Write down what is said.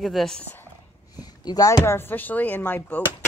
Look at this. You guys are officially in my boat.